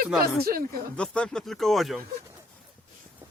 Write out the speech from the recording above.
Zaczynamy. Skrzynka. Dostępne tylko łodzią.